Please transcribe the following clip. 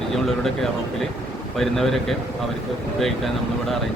പരിചയമുള്ളവരുടെ care ഓഫിൽ വരുന്നവരൊക്കെ അവർക്ക് ഫുഡ് കഴിക്കാൻ നമ്മളിവിടെ അറേഞ്ച്.